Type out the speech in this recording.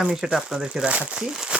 আমি সেটা আপনাদেরকে দেখাচ্ছি।